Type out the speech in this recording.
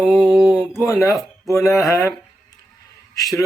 ಪುನಃ ಪುನಃ.